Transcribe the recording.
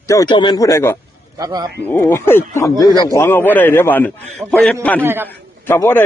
เจ้าแม่นผู้ใดก่อน ครับ โอ้ย จำชื่อเจ้าของเอาบ่ได้เด้บัดนี้ พ่อใหญ่ปัน ถ้าบ่ได้